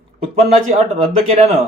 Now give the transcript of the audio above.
उत्पन्नाची अट रद्द केल्यानं.